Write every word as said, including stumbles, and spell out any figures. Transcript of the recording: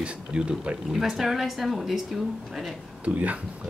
Due to bite wounds. If I sterilize them, will they still like that? Too young.